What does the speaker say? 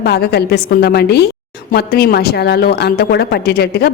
బాగా కలిపేసుకుందామండి. మొత్తం ఈ మసాలాలు అంతా కూడా పట్టేటట్టుగా.